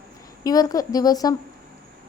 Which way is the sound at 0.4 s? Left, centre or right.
Centre.